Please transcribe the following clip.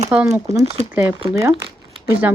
Falan okudum. Sütle yapılıyor. O yüzden.